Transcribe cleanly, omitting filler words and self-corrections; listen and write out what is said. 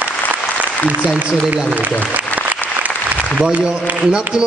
Il senso della rete. Voglio un attimo.